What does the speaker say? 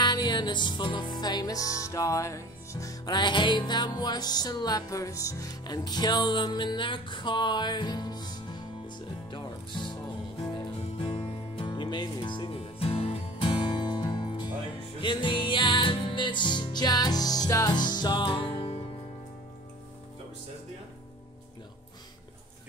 Canyon is full of famous stars, but I hate them worse than lepers and kill them in their cars. This is a dark song, man. You made me sing this. I think you should. In the end, it's just a song. Is that what it says at the end? No.